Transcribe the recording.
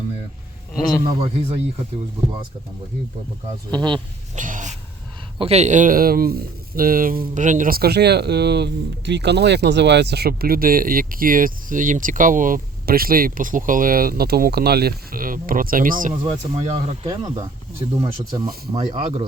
Можемо на ваги заїхати, ось, будь ласка, там ваги показують. Окей, Жень, розкажи твій канал, як називається, щоб люди, які їм цікаво, прийшли і послухали на твоєму каналі про це місце. Канал називається My Agro Canada. Всі думають, що це My Agro.